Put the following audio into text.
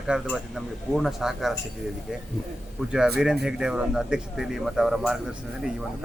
ಸರ್ಕಾರದ ವತಿಯಿಂದ ನಮಗೆ ಪೂರ್ಣ ಸಹಕಾರ ಸಿಕ್ಕಿದೆ. ಇದಕ್ಕೆ ಪೂಜ್ಯ ವೀರೇಂದ್ರ ಹೆಗ್ಡೆ ಅವರ ಒಂದು ಅಧ್ಯಕ್ಷತೆಯಲ್ಲಿ ಮತ್ತು ಅವರ ಮಾರ್ಗದರ್ಶನದಲ್ಲಿ ಈ ಒಂದು.